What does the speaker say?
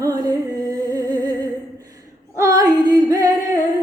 Ay dilbere.